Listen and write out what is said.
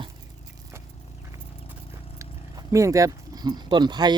มีตั้งแต่ต้นไผ่